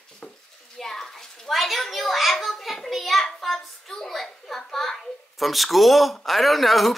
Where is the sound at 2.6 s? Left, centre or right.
Centre.